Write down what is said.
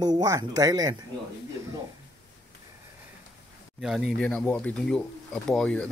One Thailand. Ya, ni dia nak bawa pergi tunjuk apa lagi tak.